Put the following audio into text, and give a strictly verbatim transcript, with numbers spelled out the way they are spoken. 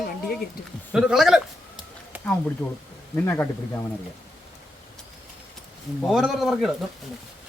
കളകല. അവൻ പിടിച്ചോളും, നിന്നെ കാട്ടി പിടിക്കാൻ അവനറിയാം. ഓരോന്നോരോ പറക്കിട.